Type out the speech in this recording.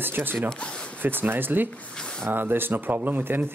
It's just, fits nicely. There's no problem with anything.